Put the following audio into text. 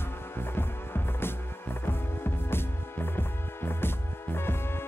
(no speech)